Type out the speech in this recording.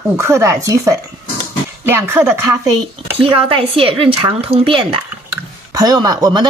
5克的菊粉，2克的咖啡，提高代谢、润肠通便的。朋友们，我们的。